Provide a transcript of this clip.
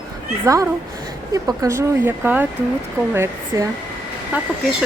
Зару і покажу, яка тут колекція. А поки що.